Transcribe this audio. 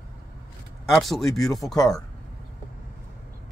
Absolutely beautiful car.